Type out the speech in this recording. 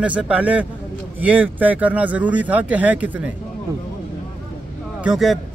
से पहले ये तय करना ज़रूरी था कि हैं कितने, क्योंकि।